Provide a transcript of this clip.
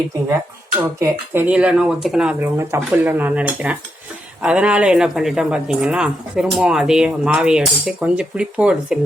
இருப்பீங்க. ஓகே, தெரியலன்னா ஒத்துக்கணும், அதில் ஒன்றும் தப்பு இல்லைன்னு நான் நினைக்கிறேன். அதனால் என்ன பண்ணிட்டேன் பார்த்தீங்கன்னா, திரும்பவும் அதே மாவையை எடுத்து கொஞ்சம் புளிப்பும் எடுத்துருந்தேன்.